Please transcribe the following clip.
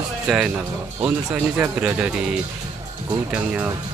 Channel. Untuk saat ini saya berada di gudangnya.